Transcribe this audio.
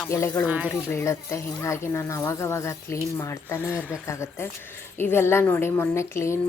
ಎಲೆಗಳು ಉದುರಿ ಬೀಳುತ್ತೆ. ಹೀಗಾಗಿ ನಾನು ಅವಾಗವಾಗ ಕ್ಲೀನ್ ಮಾಡ್ತಾನೇ ಇರಬೇಕಾಗತ್ತೆ. ಇವೆಲ್ಲ ನೋಡಿ ಮೊನ್ನೆ ಕ್ಲೀನ್.